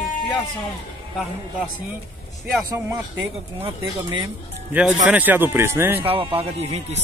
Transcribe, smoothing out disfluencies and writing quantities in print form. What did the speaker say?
Fiação carnuda assim, fiação manteiga, com manteiga mesmo. Já é diferenciado o preço, né? Os cabas pagam de 25.